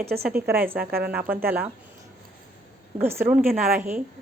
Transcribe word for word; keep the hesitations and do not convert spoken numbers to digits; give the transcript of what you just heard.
याच्यासाठी करायचा कारण आपण त्याला घसरून घेणार आहे.